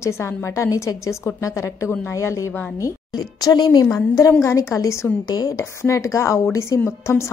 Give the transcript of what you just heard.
చేసాను అనమాట. అన్నీ చెక్ చేసుకుంటున్నా కరెక్ట్గా ఉన్నాయా లేవా అని. లిటరలీ మేమందరం కానీ కలిసి ఉంటే డెఫినెట్గా ఆ ఓడిసి మొత్తం.